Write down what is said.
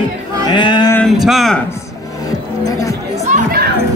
And toss.